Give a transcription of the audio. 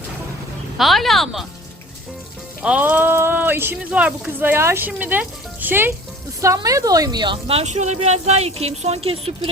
Hala mı? Aa, işimiz var bu kızla ya. Şimdi de ıslanmaya doymuyor. Ben şuraları biraz daha yıkayayım. Son kez süpüreyim.